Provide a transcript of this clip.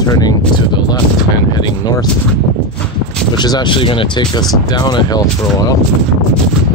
Turning to the left and heading north, which is actually going to take us down a hill for a while.